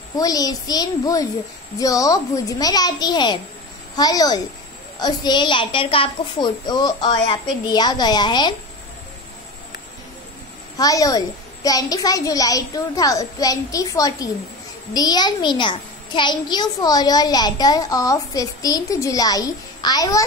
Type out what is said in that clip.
Who lives in Bhuj, जो भुज में रहती है। हलोल, उसे लेटर का आपको फोटो और यहाँ पे दिया गया है। Halol, 25 July 2014. Dear Meena, thank you for your letter of 15th July. I was